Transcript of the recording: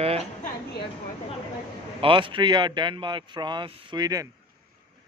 Austria, Denmark, France, Sweden.